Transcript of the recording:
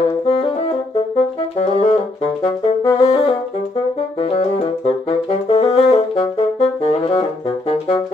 (no speech)